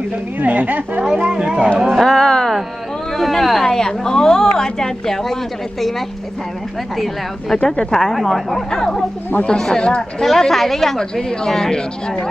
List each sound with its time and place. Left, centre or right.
0.4 s speech: right
1.0 s speech: centre
1.9 s a woman's voice: centre
7.5 s speech: centre
8.0 s a woman's voice: centre